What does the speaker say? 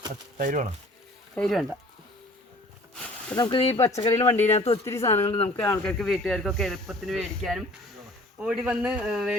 തൈര് വേണം? തൈര് വേണ്ട. അപ്പം നമുക്ക് ഈ പച്ചക്കറിയിൽ വണ്ടീനകത്ത് ഒത്തിരി സാധനങ്ങളുണ്ട്. നമുക്ക് ആൾക്കാർക്ക് വീട്ടുകാർക്കൊക്കെ എളുപ്പത്തിന് മേടിക്കാനും ഓടി വന്ന്.